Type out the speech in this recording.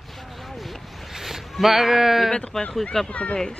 Maar je bent toch bij een goede kapper geweest?